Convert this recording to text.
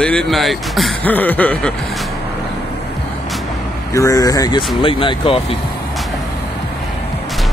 Late at night. Get ready to get some late night coffee.